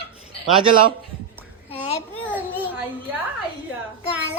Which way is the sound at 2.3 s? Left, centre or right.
Centre.